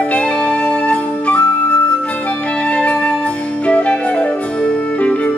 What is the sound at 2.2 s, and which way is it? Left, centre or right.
Flute, left.